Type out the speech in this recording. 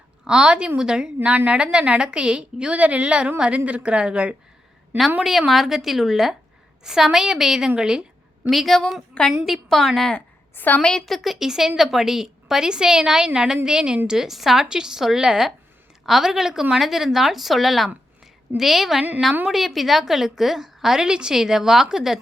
ஆதிமுதல் நான் நடந்த நடக்கையை யூதரெல்லாரும் அறிந்திருக்கிறார்கள். நம்முடைய மார்க்கத்திலுள்ள சமயபேதங்களில் மிகவும் கண்டிப்பான சமயத்துக்கு இசைந்தபடி பரிசேயனாய் நடந்தேனென்று சாட்சி சொல்ல அவர்களுக்கு மனதிருந்தால் சொல்லலாம். தேவன் நம்முடைய பிதாக்களுக்கு அருளிச்செய்த வாக்குத்தத்தம்.